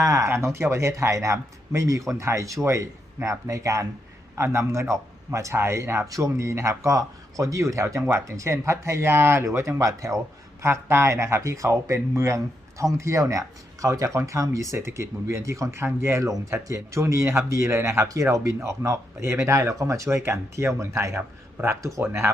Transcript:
การท่องเที่ยวประเทศไทยนะครับ ไม่มีคนไทยช่วยนะครับในการนำเงินออกมาใช้นะครับ ช่วงนี้นะครับ ก็คนที่อยู่แถวจังหวัดอย่างเช่น พัทยาหรือว่าจังหวัดแถวภาคใต้นะครับ ที่เขาเป็นเมืองท่องเที่ยวเนี่ยเขาจะค่อนข้างมีเศรษฐกิจหมุนเวียนที่ค่อนข้างแย่ลงชัดเจน ช่วงนี้นะครับดีเลยนะครับ ที่เราบินออกนอกประเทศไม่ได้เราก็มาช่วยกันเที่ยวเมืองไทยครับ รักทุกคนนะครับ